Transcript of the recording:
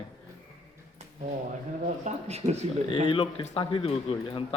ও, এখানে তো চাকরি ছিল। এই লোকটির চাকরি দিব কই এখন?